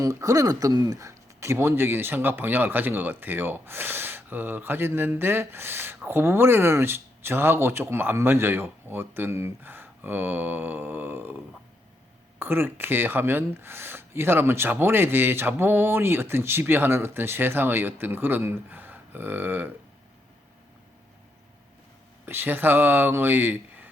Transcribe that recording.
그런 어떤 기본적인 생각 방향을 가진 것 같아요. 가졌는데 그 부분에는 저하고 조금 안 맞아요. 어떤 그렇게 하면 이 사람은 자본에 대해 자본이 어떤 지배하는 어떤 세상의 어떤 그런 세상의.